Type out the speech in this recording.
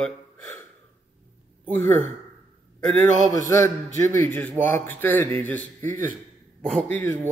But we were, and then all of a sudden, Jimmy just walks in. He just